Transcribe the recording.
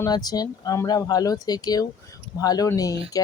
আছেন? আমরা ভালো থেকেও ভালো নেই।